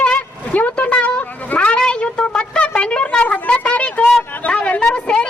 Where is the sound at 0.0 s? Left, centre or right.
Left.